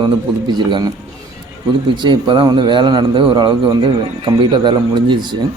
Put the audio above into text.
வந்து புதுப்பிச்சிருக்காங்க. புதுப்பிச்சு இப்போ தான் வந்து வேலை நடந்து ஓரளவுக்கு வந்து கம்ப்ளீட்டாக வேலை முடிஞ்சிருச்சு.